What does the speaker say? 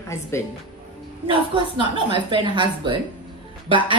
Husband? No, of course not. Not my friend husband. But